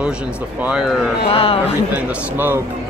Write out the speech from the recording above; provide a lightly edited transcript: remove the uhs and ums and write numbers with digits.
Explosions, the fire, everything, the smoke.